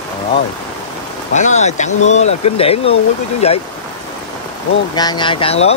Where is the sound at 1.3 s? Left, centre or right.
Left.